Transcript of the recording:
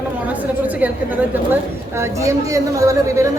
മോണോക്സിനെ കുറിച്ച് കേൾക്കുന്നത്. നമ്മൾ GMT എന്നും അതുപോലെ റിവൽ.